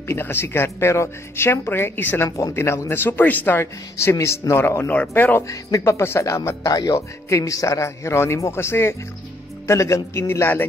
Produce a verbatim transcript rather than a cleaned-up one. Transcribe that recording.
Pinakasikat. Pero syempre, isa lang po ang tinawag na superstar, si Miss Nora Aunor. Pero nagpapasalamat tayo kay Miss Sarah Geronimo kasi talagang kinilala.